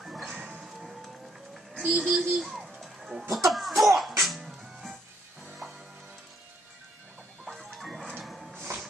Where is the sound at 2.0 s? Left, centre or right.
Centre.